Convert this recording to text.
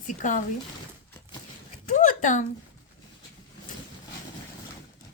Цікавий. Хто там?